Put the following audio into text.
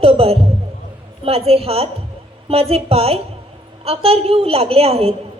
October. माझे हात, माझे पाय आकार घेऊ लागले आहेत.